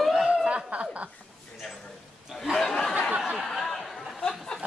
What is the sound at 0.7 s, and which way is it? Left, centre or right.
Speech, right.